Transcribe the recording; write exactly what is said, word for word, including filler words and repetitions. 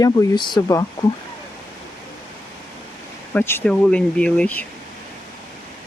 Я боюсь собаку. Бачите, олень білий.